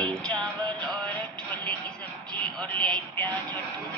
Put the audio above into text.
चावल और छोले की सब्जी और ले आई प्याज और दूध।